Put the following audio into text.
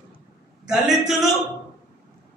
దళితులు.